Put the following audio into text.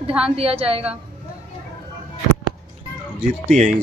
ध्यान दिया जाएगा। जीतती हैं।